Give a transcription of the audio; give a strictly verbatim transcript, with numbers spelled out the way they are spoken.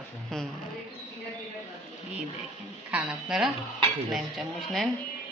হুম, এই দেখেন, খান আপনারা, নেন চামচ নেন।